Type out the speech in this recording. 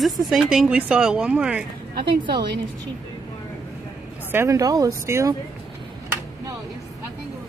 Is this the same thing we saw at Walmart? I think so, and it's cheap. $7 still. No, I think it was.